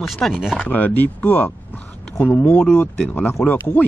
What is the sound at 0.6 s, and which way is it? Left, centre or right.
Speech, left.